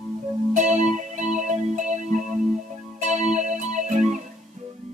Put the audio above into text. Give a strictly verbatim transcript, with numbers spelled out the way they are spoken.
(no speech)